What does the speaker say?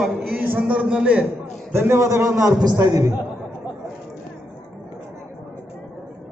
ಈ ಸಂದರ್ಭದಲ್ಲಿ ಧನ್ಯವಾದಗಳನ್ನು ಅರ್ಪಿಸ್ತಾ ಇದ್ದೀವಿ.